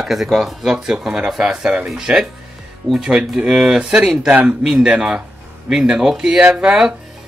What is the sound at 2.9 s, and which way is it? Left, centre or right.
Speech, centre.